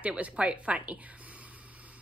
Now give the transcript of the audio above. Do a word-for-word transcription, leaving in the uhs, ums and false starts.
It was quite funny.